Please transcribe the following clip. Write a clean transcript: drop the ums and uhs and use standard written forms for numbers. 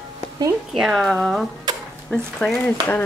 Thank you. Miss Claire has done